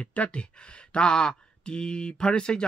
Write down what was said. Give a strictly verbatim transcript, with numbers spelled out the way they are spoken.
တက်တယ်။ဒါဒီ Paris Saint